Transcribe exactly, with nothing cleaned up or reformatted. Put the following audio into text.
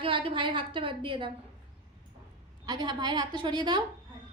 আগে আগে ভাইয়ের হাতটা বাদ দিয়ে দাও, আগে ভাইয়ের হাতটা সরিয়ে দাও।